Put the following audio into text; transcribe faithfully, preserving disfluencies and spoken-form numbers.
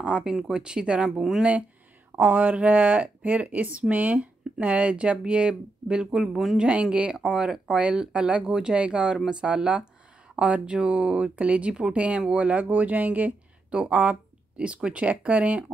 आप इनको अच्छी तरह भून लें और फिर इसमें जब ये बिल्कुल भुन जाएंगे और ऑयल अलग हो जाएगा और मसाला और जो कलेजी पोटे हैं वो अलग हो जाएंगे, तो आप इसको चेक करें।